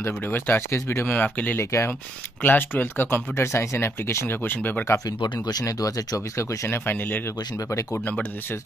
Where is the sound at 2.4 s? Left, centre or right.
Left.